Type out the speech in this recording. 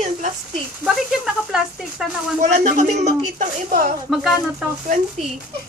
Yan, plastic. Bakit yung naka-plastic? Sana one Wala na kaming makitang iba. Magkano to? 20.